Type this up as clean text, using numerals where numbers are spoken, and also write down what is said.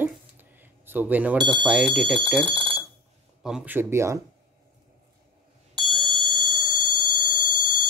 So whenever the fire detected, pump should be on.